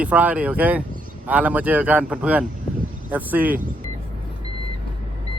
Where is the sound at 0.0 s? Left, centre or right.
Centre.